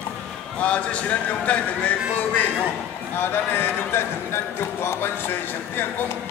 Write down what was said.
啊，这是咱龙泰堂的宝马吼。啊，咱的龙泰堂，咱中大元帅上鼎讲。